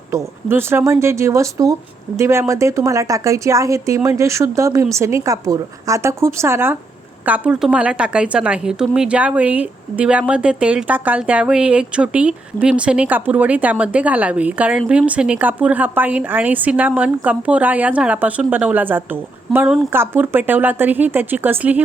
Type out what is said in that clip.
दुसरं म्हणजे जी वस्तू दिव्यामध्ये तुम्हाला टाकायची आहे ती म्हणजे शुद्ध भीमसेनी कापूर. आता खूप सारा कापूर तुम्हाला टाकायचा नाही. तुम्ही ज्यावेळी दिव्यामध्ये तेल टाकाल त्यावेळी एक छोटी भीमसेनी कापूरवडी त्यामध्ये घालावी, कारण भीमसेनी कापूर हा पाईन आणि सिनामन कंपोरा या झाडापासून बनवला जातो. म्हणून कापूर पेटवला तरीही त्याची कसलीही